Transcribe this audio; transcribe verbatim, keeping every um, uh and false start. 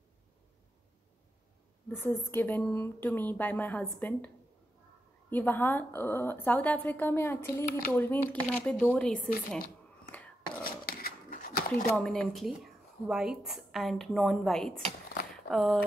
This is given to me by my husband. ये वहाँ south Africa में actually he told me कि वहाँ पे दो रेसेस हैं predominantly, whites and non whites.